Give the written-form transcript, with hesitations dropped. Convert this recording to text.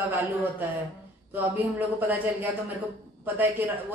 Value होता है। तो अभी हम लोग को पता चल गया, तो मेरे को पता है कि वो।